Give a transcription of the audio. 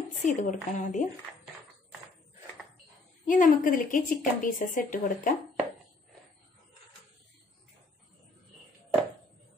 Mix ചെയ്ത് കൊടുക്കണം ആദ്യം. ഇനി നമുക്കിതിലേക്ക് ചിക്കൻ പീസസ് ഇട്ട് കൊടുക്കാം.